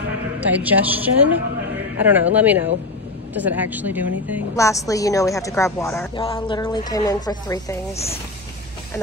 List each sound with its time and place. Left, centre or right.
0.4 s a woman's voice: centre
4.6 s a woman's voice: centre
7.9 s speech: left